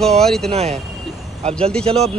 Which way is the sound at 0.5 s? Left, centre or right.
Centre.